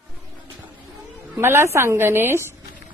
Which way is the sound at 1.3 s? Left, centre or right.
Right.